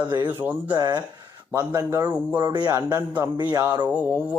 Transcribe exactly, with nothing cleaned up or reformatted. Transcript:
சொந்த பந்தங்கள், உங்களுடைய அண்ணன் தம்பி யாரோ ஒவ்வொரு.